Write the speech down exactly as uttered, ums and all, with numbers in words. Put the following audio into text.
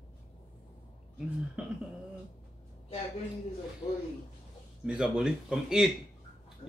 Kevin is a bully. Miss a bully, come eat.